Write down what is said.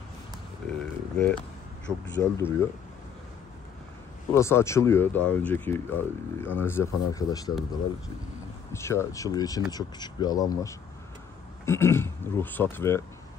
Ve çok güzel duruyor. Burası açılıyor. Daha önceki analiz yapan arkadaşlar da var. İçi açılıyor. İçinde çok küçük bir alan var. Ruhsat ve